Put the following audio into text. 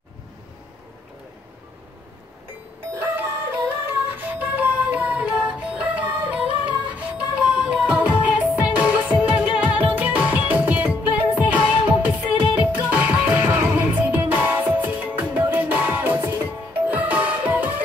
햇살 눈부신 한가로운 예쁜 새하얀 원피스를 입고 난 집에 나섰지. 콧노래 나오지.